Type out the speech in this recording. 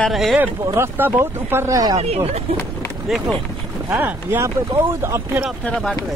अरे रास्ता बहुत ऊपर है हमको, देखो। हाँ, यहाँ पे बहुत अप्ठ्यारो अप्ठ्यारो बाटो है।